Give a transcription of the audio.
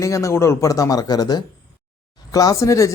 എന്ന് കൂടെ ഉൾപ്പെടുത്താൻ മറക്കരുത്. ക്ലാസ്സിന്.